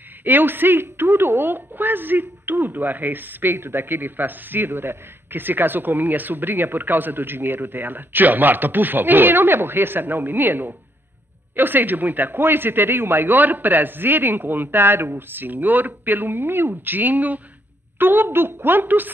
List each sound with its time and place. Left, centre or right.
0.2 s speech: right